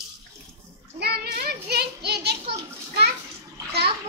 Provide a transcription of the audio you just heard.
ये देखो।